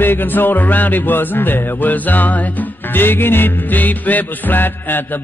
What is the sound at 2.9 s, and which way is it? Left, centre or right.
Music, left.